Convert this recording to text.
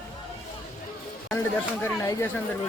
દર્શન કરીને આવી જશે અંદર.